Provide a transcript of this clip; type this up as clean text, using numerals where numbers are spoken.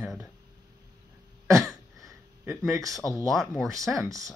It makes a lot more sense.